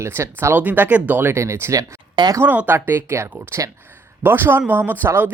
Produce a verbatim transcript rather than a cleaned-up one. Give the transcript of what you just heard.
খেলেছেন। সালাউদ্দিন তাকে দলে টেনেছিলেন, এখনও তার টেক কেয়ার করছেন। বর্ষণ মোহাম্মদ সালাউদ্দিন।